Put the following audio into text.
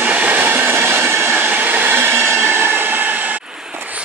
(no speech)